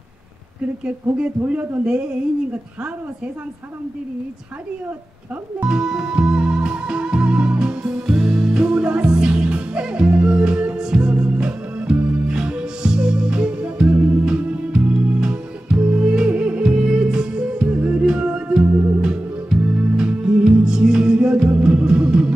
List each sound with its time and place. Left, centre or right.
0.8 s speech: right
5.7 s music: centre
18.6 s music: right
18.9 s music: right